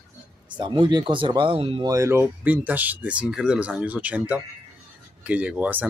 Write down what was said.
Está muy bien conservada, un modelo vintage de Singer de los años 80 que llegó hasta